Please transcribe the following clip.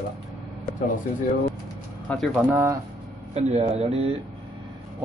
啦，就落少少黑椒粉啦，跟住啊有啲。